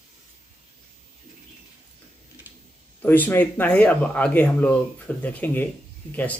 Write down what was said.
तो इसमें इतना ही। अब आगे हम लोग फिर देखेंगे कि कैसे।